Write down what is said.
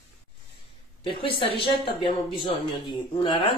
Per questa ricetta abbiamo bisogno di un'arancia.